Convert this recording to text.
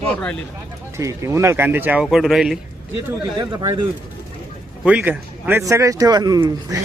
राहिले. ठीक आहे. उन्हाळ कांद्याची आवक वाढू राहिली. जे ठेवतील त्यांचा फायदा होईल. होईल का? नाही, सगळेच ठेवा.